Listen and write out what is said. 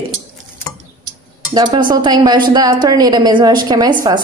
Dá pra soltar embaixo da torneira mesmo, eu acho que é mais fácil.